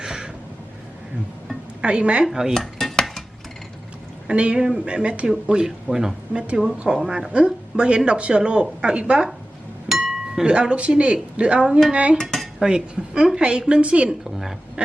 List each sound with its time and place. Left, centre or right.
0.0 s a sound: centre
1.8 s a woman's voice: centre
2.6 s cutlery: centre
4.3 s a woman's voice: centre
10.4 s a woman's voice: centre
12.1 s dishes: centre
12.5 s a woman's voice: centre